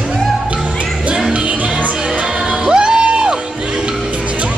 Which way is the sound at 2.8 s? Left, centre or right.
Right.